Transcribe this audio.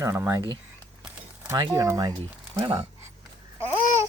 വേണോ Maggi? Maggi വേണോ? Maggi വേണോ?